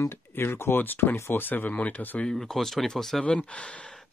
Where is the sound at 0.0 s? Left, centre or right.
Left.